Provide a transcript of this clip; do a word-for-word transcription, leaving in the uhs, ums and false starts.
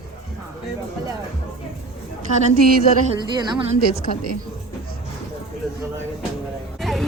कारण ती जरा हेल्दी आहे ना, म्हणून तेच खाते.